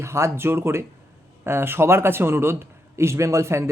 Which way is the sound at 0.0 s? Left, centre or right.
Right.